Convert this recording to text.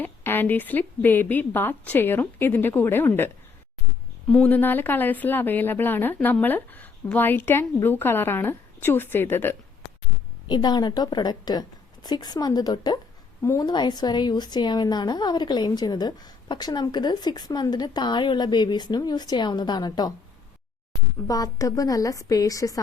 Anti slip baby Baat ചെയറും ഇതിന്റെ കൂടെ ഉണ്ട്. മൂന്ന് നാല് കളേഴ്സിൽ അവൈലബിൾ ആണ്. നമ്മൾ white and blue കളറാണ് ചൂസ് ചെയ്തത്. ഇതാണ് കേട്ടോ പ്രൊഡക്റ്റ്. 6 മന്ത് തൊട്ട് 3 വയസ്സ് വരെ യൂസ് ചെയ്യാമെന്നാണ് അവർ ക്ലെയിം ചെയ്യുന്നത്. പക്ഷെ നമുക്കിത് 6 മന്തിന് താഴെയുള്ള ബേബീസിനും യൂസ് ചെയ്യാവുന്നതാണ് കേട്ടോ. ബാത്ത് ടബ് നല്ല സ്പേഷ്യസ്.